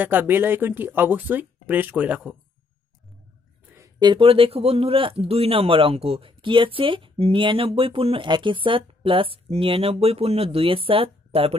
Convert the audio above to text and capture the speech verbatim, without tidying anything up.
থাকা বেল আইকনটি অবশ্যই প্রেস করে রাখো। এরপরে দেখো বন্ধুরা, দুই নম্বর অঙ্ক কি আছে? নিরানব্বই পূর্ণ একের সাত প্লাস নিরানব্বই পূর্ণ দুইয়ের সাত, তারপরে।